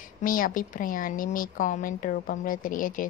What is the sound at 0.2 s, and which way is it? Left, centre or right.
A woman's voice, left.